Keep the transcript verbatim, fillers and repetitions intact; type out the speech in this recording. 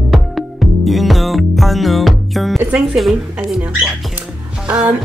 You know, I know you're. It's Thanksgiving, as you know. Um,